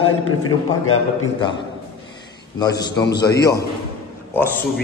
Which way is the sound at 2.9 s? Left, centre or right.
Left.